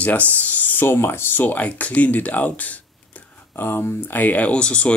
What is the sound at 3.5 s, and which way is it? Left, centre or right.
Speech, left.